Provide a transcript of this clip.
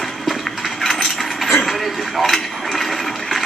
What is it with all these crates anyway?